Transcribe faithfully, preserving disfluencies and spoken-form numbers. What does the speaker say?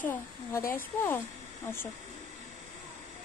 ঘরে আসবা? আসো।